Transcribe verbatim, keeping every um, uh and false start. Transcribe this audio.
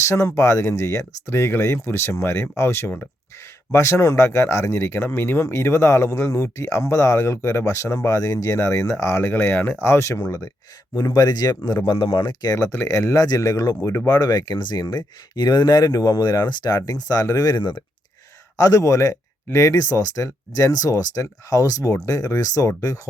ഭക്ഷണം പാചകം ചെയ്യാൻ സ്ത്രീകളെയും പുരുഷന്മാരെയും ആവശ്യമുണ്ട്. ഭക്ഷണം ഉണ്ടാക്കാൻ അറിഞ്ഞിരിക്കണം. മിനിമം ഇരുപത് ആൾ മുതൽ നൂറ്റി അമ്പത് ആളുകൾക്ക് വരെ ഭക്ഷണം പാചകം ചെയ്യാൻ അറിയുന്ന ആളുകളെയാണ് ആവശ്യമുള്ളത്. മുൻപരിചയം നിർബന്ധമാണ്. കേരളത്തിലെ എല്ലാ ജില്ലകളിലും ഒരുപാട് വേക്കൻസി ഉണ്ട്. ഇരുപതിനായിരം രൂപ മുതലാണ് സ്റ്റാർട്ടിംഗ് സാലറി വരുന്നത്. അതുപോലെ ladies hostel, gents hostel, house boat, resort.